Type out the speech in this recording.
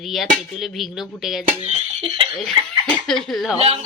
রিয়া তেঁতুলে বিঘ্ন ফুটে গেছে।